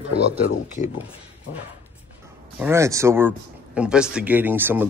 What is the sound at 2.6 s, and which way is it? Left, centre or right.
Speech, centre.